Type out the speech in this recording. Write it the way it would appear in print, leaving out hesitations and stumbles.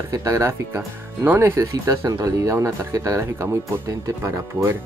Tarjeta gráfica. No necesitas en realidad una tarjeta gráfica muy potente para poder.